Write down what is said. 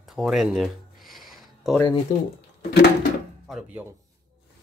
Torrent ya. Torrent itu aduh biong.